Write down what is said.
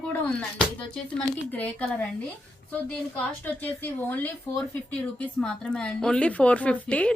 కూడా ఉందండి. ఇది వచ్చేసి మనకి గ్రే కలర్ అండి. సో దీని కాస్ట్ వచ్చేసి ఓన్లీ ₹450 మాత్రమే అండి. ఓన్లీ 450.